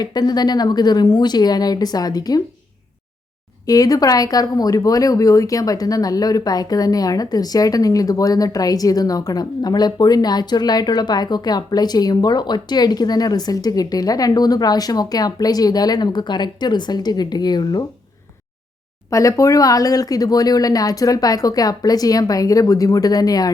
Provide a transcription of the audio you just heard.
പെട്ടെന്ന് തന്നെ നമുക്കിത് റിമൂവ് ചെയ്യാനായിട്ട് സാധിക്കും. ഏത് പ്രായക്കാർക്കും ഒരുപോലെ ഉപയോഗിക്കാൻ പറ്റുന്ന നല്ലൊരു പാക്ക് തന്നെയാണ്. തീർച്ചയായിട്ടും നിങ്ങൾ ഇതുപോലെ ഒന്ന് ട്രൈ ചെയ്ത് നോക്കണം. നമ്മളെപ്പോഴും നാച്ചുറലായിട്ടുള്ള പാക്കൊക്കെ അപ്ലൈ ചെയ്യുമ്പോൾ ഒറ്റയടിക്ക് തന്നെ റിസൾട്ട് കിട്ടില്ല. 2-3 പ്രാവശ്യമൊക്കെ അപ്ലൈ ചെയ്താലേ നമുക്ക് കറക്റ്റ് റിസൾട്ട് കിട്ടുകയുള്ളൂ. പലപ്പോഴും ആളുകൾക്ക് ഇതുപോലെയുള്ള നാച്ചുറൽ പാക്കൊക്കെ അപ്ലൈ ചെയ്യാൻ ഭയങ്കര ബുദ്ധിമുട്ട് തന്നെയാണ്.